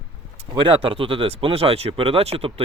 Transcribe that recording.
Варіатор тут іде з понижаючою передачею, тобто.